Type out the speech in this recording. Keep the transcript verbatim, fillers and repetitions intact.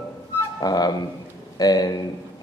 Um, and.